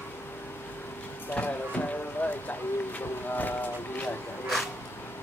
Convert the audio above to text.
Xe này là xe nó lại chạy dùng gì nhỉ, chạy.